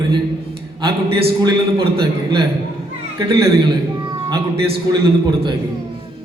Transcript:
പറഞ്ഞ് ആ കുട്ടിയെ സ്കൂളിൽ നിന്ന് പുറത്താക്കി അല്ലേ? കേട്ടില്ലേ നിങ്ങൾ? ആ കുട്ടിയെ സ്കൂളിൽ നിന്ന് പുറത്താക്കി.